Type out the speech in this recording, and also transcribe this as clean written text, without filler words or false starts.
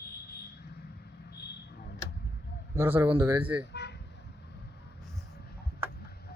লড়াচড়া বন্ধ করেছে।